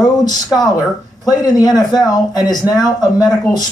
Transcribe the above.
Rhodes Scholar, played in the NFL, and is now a medical